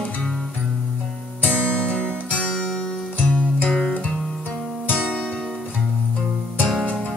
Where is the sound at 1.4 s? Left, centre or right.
Left.